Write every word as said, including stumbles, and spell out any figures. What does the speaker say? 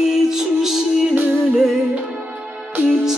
주신 은혜.